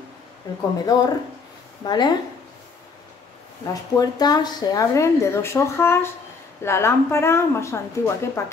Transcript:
El comedor, ¿vale? Las puertas se abren de dos hojas, la lámpara más antigua que pa'